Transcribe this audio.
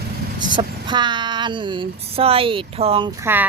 สะพานสร้อยทองค